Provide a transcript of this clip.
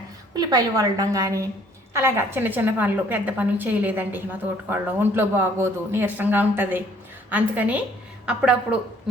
ఉల్లిపాయలు వలడం కానీ అలాగా చిన్న చిన్న పనులు, పెద్ద పనులు చేయలేదండి మా తోటికోడలు. ఒంట్లో బాగోదు, నీరసంగా ఉంటుంది. అందుకని అప్పుడప్పుడు.